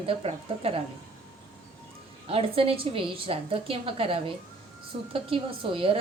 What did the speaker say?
प्राप्त करावे. अडचणीच्या वेळी श्राद्ध केव्हा करावे? सूतक किंवा सोयर.